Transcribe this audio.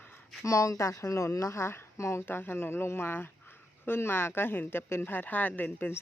มองจากถนนนะคะ มองจากถนนลงมา ขึ้นมาก็เห็นจะเป็นพระธาตุเด่นเป็น